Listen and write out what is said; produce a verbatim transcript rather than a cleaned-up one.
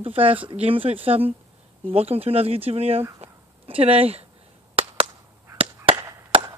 Fast Gamer three seven, and welcome to another YouTube video. Today,